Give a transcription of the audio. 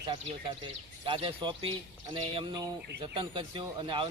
સાથીઓ સાથે આજે સોંપી અને એમનું જતન કરશું અને.